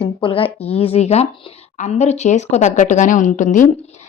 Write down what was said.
సింపుల్గా ఈజీగా అందరూ చేసుకోదగ్గట్టుగానే ఉంటుంది.